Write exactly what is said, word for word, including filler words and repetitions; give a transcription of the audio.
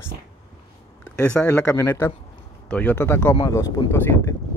Esa es la camioneta Toyota Tacoma dos punto siete.